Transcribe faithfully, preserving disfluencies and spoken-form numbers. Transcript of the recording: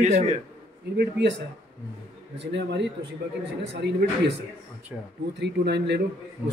Inbuilt P S है मशीनें हमारी, तोशिबा की मशीनें सारी inbuilt P S है। अच्छा। To three to nine ले लो।